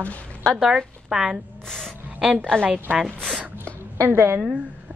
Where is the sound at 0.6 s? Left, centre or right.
Centre.